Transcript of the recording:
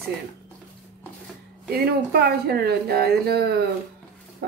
ചെയ്യണം. ഇതിന് ഉപ്പ് ആവശ്യമില്ല. ഇതിൽ.